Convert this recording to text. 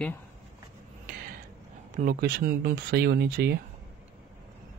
Location एकदम सही होनी चाहिए।